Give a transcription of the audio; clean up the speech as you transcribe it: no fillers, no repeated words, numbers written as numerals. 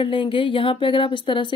लेंगे। यहाँ पे अगर आप इस तरह से।